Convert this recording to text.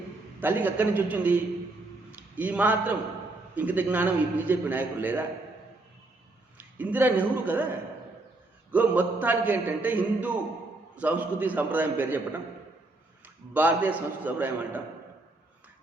తల్లికి ఎక్కడి నుంచి వచ్చింది? ఈ మాత్రం ఇంగిత జ్ఞానం ఈ బీజేపీ నాయకులు లేదా? ఇందిరా నెహ్రూ కదా. మొత్తానికి ఏంటంటే హిందూ సంస్కృతి సంప్రదాయం పేరు చెప్పటం, భారతీయ సంస్కృతి సంప్రదాయం అంటాం.